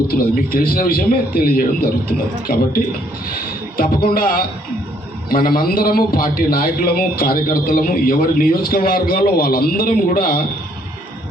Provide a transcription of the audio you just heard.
జరుగుతున్నది. మీకు తెలిసిన విషయమే తెలియజేయడం జరుగుతున్నది. కాబట్టి తప్పకుండా మనమందరము పార్టీ నాయకులము, కార్యకర్తలము, ఎవరి నియోజకవర్గాల్లో వాళ్ళందరం కూడా.